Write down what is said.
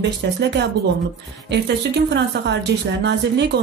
5 səslə qəbul olunub. Ertəsi gün Fransa Xarici İşlər Nazirliyi.